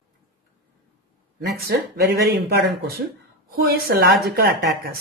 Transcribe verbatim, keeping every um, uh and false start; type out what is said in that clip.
Next, very very important question. Who is logical attackers?